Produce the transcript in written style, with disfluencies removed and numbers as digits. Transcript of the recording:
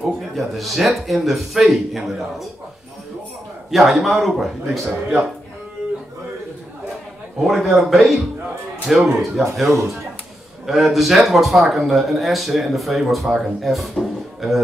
Ook niet. Ja, de Z en de V inderdaad. Ja, je mag roepen, Dijkstra. Ja. Hoor ik daar een B? Heel goed, ja, heel goed. De Z wordt vaak een S en de V wordt vaak een F.